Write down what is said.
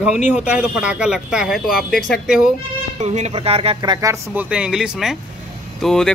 घौनी होता है तो पटाखा लगता है। तो आप देख सकते हो विभिन्न प्रकार का क्रैकर्स बोलते हैं इंग्लिश में। तो।